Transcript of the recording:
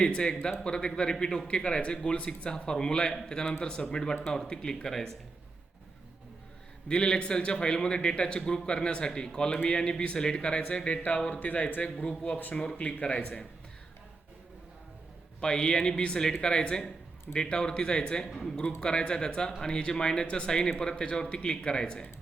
लिहायचं एकदा, परत एकदा रिपीट ओके करायचं आहे. गोल सिकचा हा फॉर्म्युला आहे. त्याच्यानंतर सबमिट बटनावरती क्लिक करायचं आहे. दिलेल्या एक्सेलच्या फाईलमध्ये डेटाचे ग्रुप करण्यासाठी कॉलम ए आणि बी सिलेक्ट करायचं आहे. डेटावरती जायचं आहे, ग्रुप ऑप्शनवर क्लिक करायचं आहे. ए आणि बी सिलेक्ट करायचं आहे, डेटावरती जायचं आहे, ग्रुप करायचा आहे त्याचा आणि हे जे मायनसचं साईन आहे, परत त्याच्यावरती क्लिक करायचं आहे.